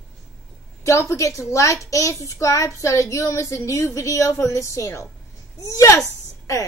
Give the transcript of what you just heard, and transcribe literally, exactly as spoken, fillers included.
Don't forget to like and subscribe so that you don't miss a new video from this channel. Yes!